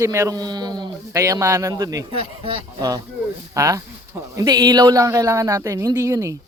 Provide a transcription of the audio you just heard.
Merong kayamanan dun eh. Oh. Ha? Hindi, ilaw lang ang kailangan natin. Hindi yun eh.